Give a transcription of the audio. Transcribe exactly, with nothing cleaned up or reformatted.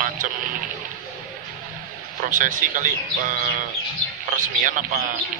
Macam prosesi kali, eh, peresmian apa.